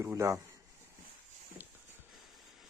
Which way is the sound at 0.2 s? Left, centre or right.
Right.